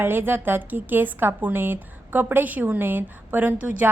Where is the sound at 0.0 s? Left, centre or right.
Right.